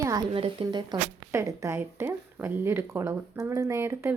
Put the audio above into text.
ഈ ആൽമരത്തിന്റെ തൊട്ടടുത്തായിട്ട് വലിയൊരു കുളവും, നമ്മൾ നേരത്തെ.